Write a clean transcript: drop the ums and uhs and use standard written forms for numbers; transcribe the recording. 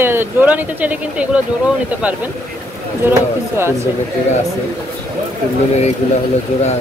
জোড়া নিতে চাইলে কিন্তু এগুলো জোড়াও নিতে পারবেন, জোড়াও কিন্তু আছে। কুন্দনের জোড়া আছে, কুন্দনের এগুলো হলো জোড়া।